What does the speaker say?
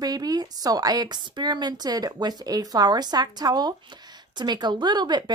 Baby, so I experimented with a flour sack towel to make a little bit